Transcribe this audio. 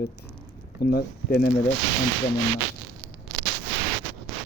Evet. Bunlar denemeler, antrenmanlar.